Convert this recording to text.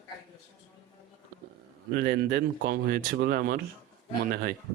লেনদেন কম হয়েছে বলে আমার মনে হয়।